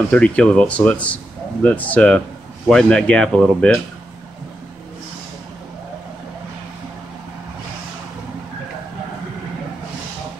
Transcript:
30 kilovolts, so let's widen that gap a little bit.